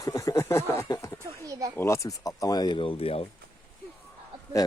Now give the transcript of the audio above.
Çok iyiydi. O nasıl bir atlama yeri oldu ya.